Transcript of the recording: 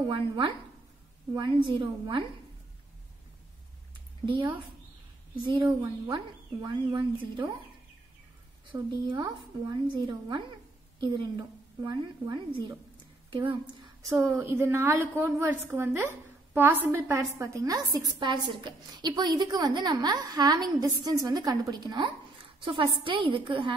1 1 1 0 1, D of 0 1 1 1 1 0. So D of 1 0 1, இது ரெண்டும் 1 1 0. ஓகேவா? ஸோ இது நாலு கோட் வேர்ட்ஸ்க்கு வந்து பாசிபிள் பேர்ஸ் பார்த்தீங்கன்னா 6 பேர்ஸ் இருக்கு. இப்போ இதுக்கு வந்து நம்ம ஹேமிங் டிஸ்டன்ஸ் வந்து கண்டுபிடிக்கணும். ஸோ ஃபர்ஸ்ட் இதுக்கு.